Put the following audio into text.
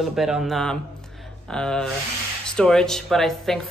Little bit on storage, but I think